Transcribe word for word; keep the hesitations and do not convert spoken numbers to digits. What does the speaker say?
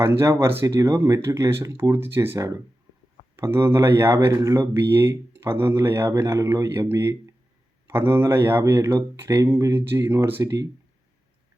Punjab వర్సిటీలో matriculation పూర్తి చేశాడు. పంతొమ్మిది వందల యాభై రెండులో బిఏ, పంతొమ్మిది వందల యాభై నాలుగులో ఎంఏ, పంతొమ్మిది వందల యాభై ఏడులో కేంబ్రిడ్జి యూనివర్సిటీ.